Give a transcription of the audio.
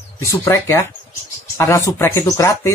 Di subrek ya. Karena subrek itu gratis.